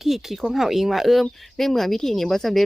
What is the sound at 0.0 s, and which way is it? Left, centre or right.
Speech, centre.